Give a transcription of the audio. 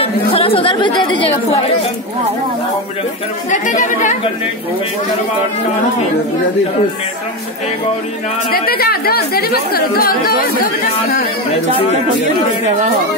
थोड़ा सा उधर भी दे दीजिएगा फुआ। देते जा बेटा, देते जा, दो, देरी मत करो, दो दो दो बेटा।